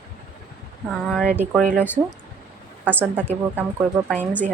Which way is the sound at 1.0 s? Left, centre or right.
Centre.